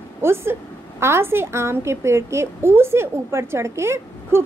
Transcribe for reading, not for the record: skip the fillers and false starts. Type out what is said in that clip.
उस आ से आम के पेड़ के ऊ से ऊपर चढ़ के खूब।